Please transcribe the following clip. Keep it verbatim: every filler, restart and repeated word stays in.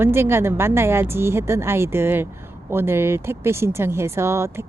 언젠가는 만나야지 했던 아이들 오늘 택배 신청해서 택